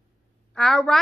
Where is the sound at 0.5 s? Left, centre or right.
Centre.